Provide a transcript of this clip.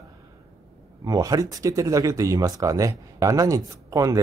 もう貼り付けてるだけと言いますかね、穴に突っ込んで。